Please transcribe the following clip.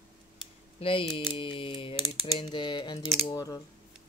Lei riprende Andy Warhol.